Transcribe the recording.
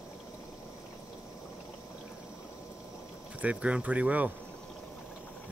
But they've grown pretty well.